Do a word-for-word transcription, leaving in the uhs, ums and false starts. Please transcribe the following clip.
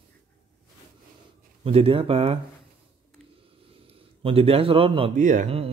Mau jadi apa? Mau jadi astronot, iya.